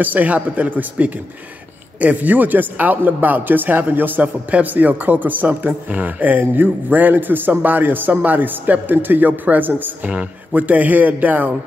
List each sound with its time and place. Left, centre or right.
0.0 s speech: right